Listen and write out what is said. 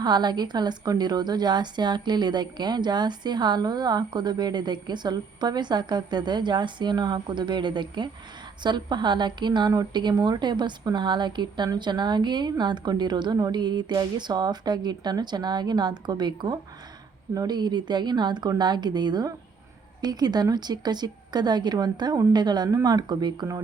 ಹಾಲಾಕಿ ಕಲಸ್ಕೊಂಡಿರೋದು, ಜಾಸ್ತಿ ಹಾಕಲಿಲ್ಲ ಇದಕ್ಕೆ. ಜಾಸ್ತಿ ಹಾಲು ಹಾಕೋದು ಬೇಡ ಇದಕ್ಕೆ, ಸ್ವಲ್ಪವೇ ಸಾಕಾಗ್ತದೆ, ಜಾಸ್ತಿ ಏನು ಹಾಕೋದು ಬೇಡ ಇದಕ್ಕೆ. ಸ್ವಲ್ಪ ಹಾಲಾಕಿ ನಾನು ಒಟ್ಟಿಗೆ 3 ಟೇಬಲ್ ಸ್ಪೂನ್ ಹಾಲಾಕಿ ಹಿಟ್ಟನ್ನು ಚೆನ್ನಾಗಿ ನಾದ್ಕೊಂಡಿರೋದು. ನೋಡಿ, ಈ ರೀತಿಯಾಗಿ ಸಾಫ್ಟಾಗಿ ಹಿಟ್ಟನ್ನು ಚೆನ್ನಾಗಿ ನಾದ್ಕೋಬೇಕು. ನೋಡಿ, ಈ ರೀತಿಯಾಗಿ ನಾದ್ಕೊಂಡಾಗಿದೆ ಇದು. ಈಗ ಇದನ್ನು ಚಿಕ್ಕ ಚಿಕ್ಕದಾಗಿರುವಂಥ ಉಂಡೆಗಳನ್ನು ಮಾಡ್ಕೋಬೇಕು. ನೋಡಿ.